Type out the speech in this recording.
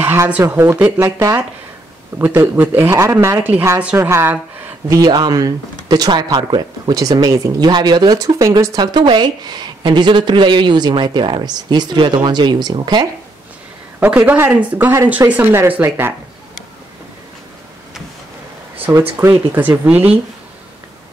Has her hold it like that. It automatically has her have the tripod grip, which is amazing. You have your other two fingers tucked away, and these are the three that you're using right there, Iris. These three are the ones you're using, okay? Okay, go ahead and trace some letters like that. So it's great because it really